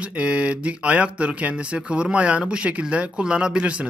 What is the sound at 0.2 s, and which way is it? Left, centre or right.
Speech, right.